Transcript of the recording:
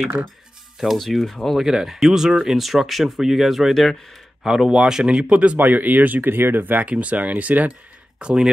Paper tells you, oh, look at that. User instruction for you guys right there, how to wash it. And you put this by your ears, you could hear the vacuum sound. And you see that? Clean it.